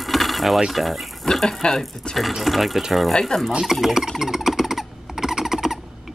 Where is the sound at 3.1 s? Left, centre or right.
Centre.